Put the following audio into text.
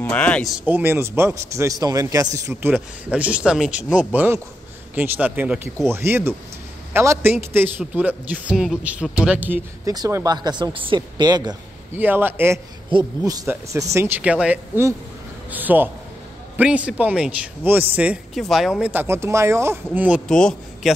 Mais ou menos bancos, que vocês estão vendo que essa estrutura é justamente no banco que a gente está tendo aqui corrido, ela tem que ter estrutura de fundo, estrutura aqui, tem que ser uma embarcação que você pega e ela é robusta, você sente que ela é um só. Principalmente você que vai aumentar. Quanto maior o motor que